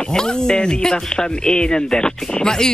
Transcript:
En Terry was van 31. Maar u,